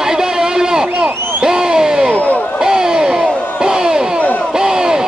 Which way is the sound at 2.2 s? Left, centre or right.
Left.